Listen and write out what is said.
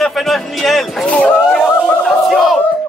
Jefe no es ni él.